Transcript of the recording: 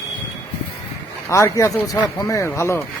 আর কি আছে ও ছাড়া ফর্মে ভালো?